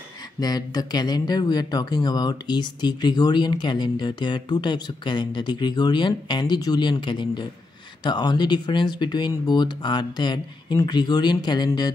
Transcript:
That the calendar we are talking about is the Gregorian calendar. There are two types of calendar, the Gregorian and the Julian calendar. The only difference between both are that in Gregorian calendar